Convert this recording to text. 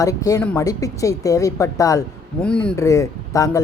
யாருக்கேனும் மடிப்பிச்சை தேவைப்பட்டால் முன்னின்று தாங்கள்.